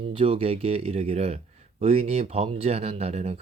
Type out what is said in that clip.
민족에게 이르기를 의인이 범죄하는 날에는.